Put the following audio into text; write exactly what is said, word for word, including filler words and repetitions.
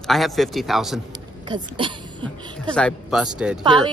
I have fifty thousand. Cause, Because I busted. Here.